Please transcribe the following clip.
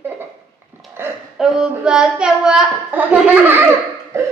Vau pas savoir.